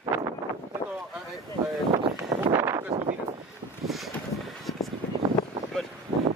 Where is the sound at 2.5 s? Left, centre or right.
Right.